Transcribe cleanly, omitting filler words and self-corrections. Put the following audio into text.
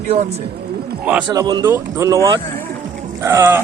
মাশাআল্লাহ বন্ধু, ধন্যবাদ।